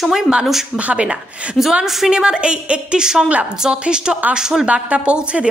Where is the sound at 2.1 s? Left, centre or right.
Centre.